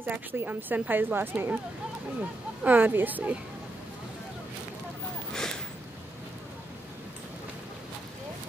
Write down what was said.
Is actually Senpai's last name. Obviously.